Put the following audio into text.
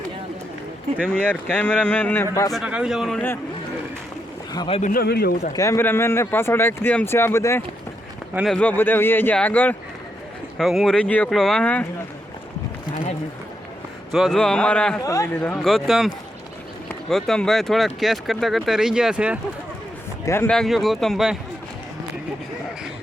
તમે યાર કેમેરામેનને પાસ આવી જવાનો છે. હા ભાઈ, બંને વિડીયો ઉતાર. કેમેરામેનને પાછળ રાખી દે એમ છે આ બધા. અને જો બધા વહી ગયા આગળ, હવે હું રહી ગયો એકલો વાહા. જો જો અમારા ગૌતમભાઈ થોડા કેશ કરતા કરતા રહી ગયા છે. ધ્યાન રાખજો ગૌતમભાઈ.